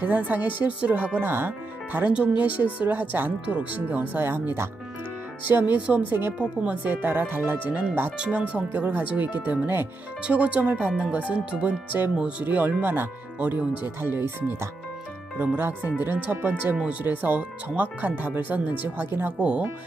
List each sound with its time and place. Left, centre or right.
0.0 s speech: right
1.2 s speech: right
8.2 s speech: centre
15.3 s speech: right